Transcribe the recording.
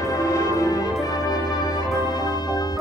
(no speech)